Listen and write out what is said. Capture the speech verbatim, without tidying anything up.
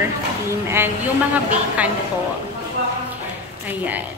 Team. And yung mga bacon po. Ayan.